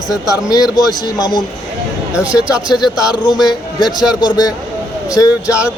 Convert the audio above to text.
আছে, তার মেয়ের বয়সী মামুন, সে চাচ্ছে যে তার রুমে বেড শেয়ার করবে। সে যা।